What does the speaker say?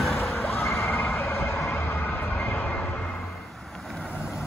(no speech)